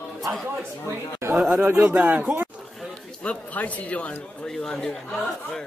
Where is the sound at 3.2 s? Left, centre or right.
Left.